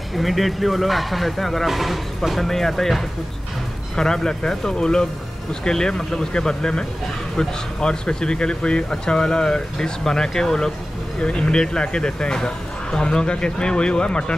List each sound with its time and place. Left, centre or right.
0.1 s speech: centre
2.4 s speech: centre
11.1 s speech: left